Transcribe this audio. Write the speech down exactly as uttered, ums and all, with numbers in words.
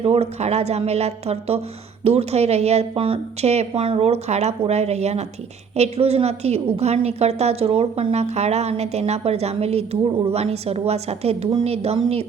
Road ખાડા જામેલા થર તો દૂર થઈ રહ્યા પણ છે પણ રોડ ખાડા પુરાઈ રહ્યા નથી. એટલું જ નથી, ઉઘાડ નીકળતા જ રોડ પરના ખાડા અને તેના પર જામેલી ધૂળ ઉડવાની શરૂઆત સાથે ધૂળની દમની.